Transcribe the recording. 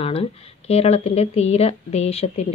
കേരളത്തിന്റെ തീരദേശത്തിന്റെ.